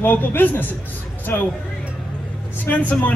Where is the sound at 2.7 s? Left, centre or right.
Left.